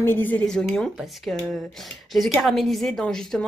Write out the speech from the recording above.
Caraméliser les oignons parce que je les ai caramélisés dans justement.